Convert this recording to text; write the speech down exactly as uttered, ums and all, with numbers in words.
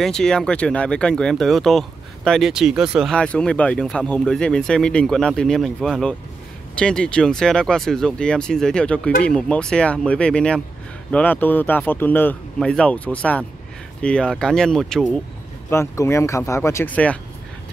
Anh chị em quay trở lại với kênh của em Tới ô tô tại địa chỉ cơ sở hai số mười bảy đường Phạm Hùng, đối diện bến xe Mỹ Đình, quận Nam Từ Liêm, thành phố Hà Nội. Trên thị trường xe đã qua sử dụng thì em xin giới thiệu cho quý vị một mẫu xe mới về bên em, đó là Toyota Fortuner máy dầu số sàn. Thì uh, cá nhân một chủ. Vâng, cùng em khám phá qua chiếc xe.